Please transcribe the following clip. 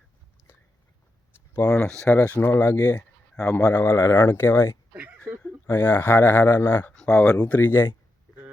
પણ સરસ ન લાગે. આ મારા વાલા રણ કહેવાય. અહીંયા હારા હારાના પાવર ઉતરી જાય.